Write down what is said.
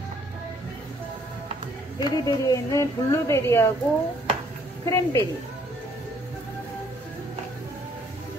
베리베리에는 블루베리하고 크랜베리.